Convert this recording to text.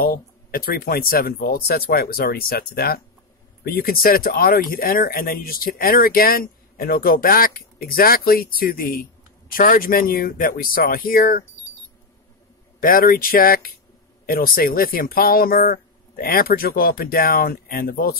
At 3.7 volts. That's why it was already set to that. But you can set it to auto. You hit enter, and then you just hit enter again, and it'll go back exactly to the charge menu that we saw here. Battery check. It'll say lithium polymer. The amperage will go up and down, and the voltage.